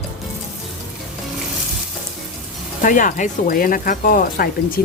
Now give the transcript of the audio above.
ถ้าอยากให้สวยนะคะ ก็ใส่เป็นชิ้น